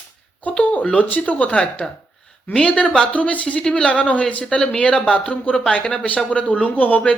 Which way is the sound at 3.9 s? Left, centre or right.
Left.